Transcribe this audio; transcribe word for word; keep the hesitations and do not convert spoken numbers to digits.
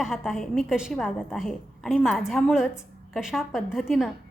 राहत आहे, मी कशी वागत आहे आणि माझ्यामुळंच कशा पद्धतीनं.